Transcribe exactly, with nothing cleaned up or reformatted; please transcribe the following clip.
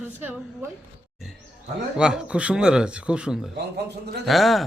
বাহ, খুব সুন্দর হয়েছে, খুব সুন্দর। রং ফং সুন্দর হয়েছে? হ্যাঁ।